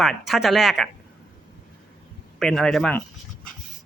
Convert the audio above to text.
าทถ้าจะแลกอ่ะ เป็นอะไรได้บ้าง